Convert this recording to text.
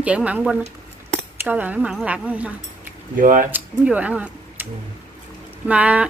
Chuyện mặn quên coi là nó mặn lạc nó sao? Vừa. Cũng vừa ăn rồi. Ừ. Mà.